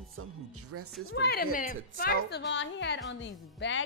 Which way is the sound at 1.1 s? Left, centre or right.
Left.